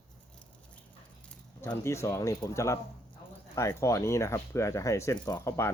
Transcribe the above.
ชั้นที่2นี่ผมจะรัด ใต้ข้อนี้นะครับ เพื่อจะให้เส้นต่อเข้าบาน